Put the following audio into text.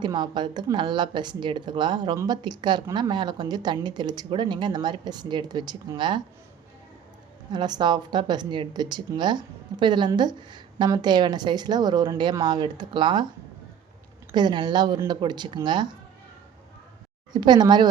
மாவு பதத்துக்கு நல்லா பிசைஞ்சு எடுத்துக்கலாம். ரொம்ப திக்காக இருக்குன்னா மேலே கொஞ்சம் தண்ணி தெளித்து கூட நீங்கள் இந்த மாதிரி பிசைஞ்சு எடுத்து வச்சுக்கோங்க. நல்லா சாஃப்டாக பிசைஞ்சு எடுத்து வச்சுக்கோங்க. இப்போ இதுலேருந்து நம்ம தேவையான சைஸில் ஒரு உருண்டையாக மாவு எடுத்துக்கலாம். இப்போ இது நல்லா உருண்டை பிடிச்சிக்குங்க. இப்போ இந்த மாதிரி.